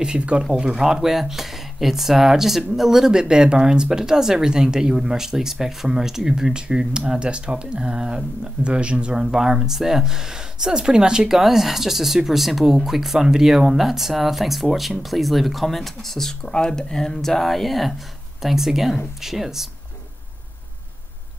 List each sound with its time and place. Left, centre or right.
0.0 s speech: right
8.6 s speech: right
9.1 s speech: centre
11.3 s speech: centre